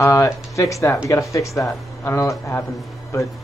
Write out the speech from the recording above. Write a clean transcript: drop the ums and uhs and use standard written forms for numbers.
Fix that. We got to fix that. I don't know what happened, but